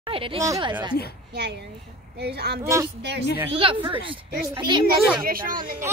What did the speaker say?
I didn't realize that. Yeah. There's Who got first? There's themed, there's traditional, and then there's.